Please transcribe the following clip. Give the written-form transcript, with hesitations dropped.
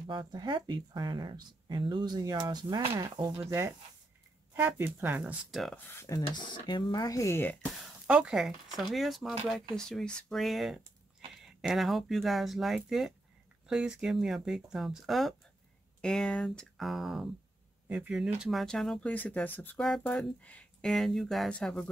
About the happy planners and losing y'all's mind over that happy planner stuff, and it's in my head. Okay, so here's my Black History spread, and I hope you guys liked it. Please give me a big thumbs up, and if you're new to my channel, please hit that subscribe button, and you guys have a great